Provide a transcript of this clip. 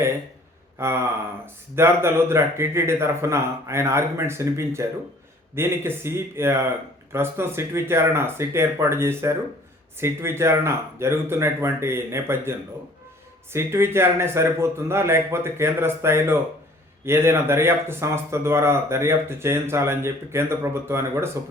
Siddhartha Luthra TTD తరఫున ఆయన arguments వినిపించారు. దీనికి ప్రస్తుతం సిట్ విచారణ, సిట్ ఏర్పాటు చేశారు. సిట్ విచారణ జరుగుతున్నటువంటి నేపథ్యంలో సిట్ విచారణే సరిపోతుందా, లేకపోతే కేంద్ర స్థాయిలో ఏదైనా దర్యాప్తు సంస్థ ద్వారా దర్యాప్తు చేయించాలని చెప్పి కేంద్ర ప్రభుత్వాన్ని కూడా సుప్రీం.